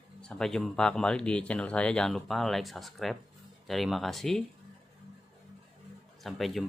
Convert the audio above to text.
Sampai jumpa kembali di channel saya. Jangan lupa like, subscribe. Terima kasih. Sampai jumpa.